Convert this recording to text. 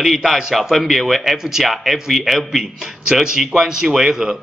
力大小分别为 F 甲、F 乙、F 丙，则其关系为何？